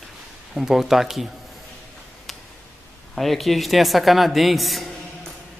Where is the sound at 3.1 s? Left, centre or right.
Centre.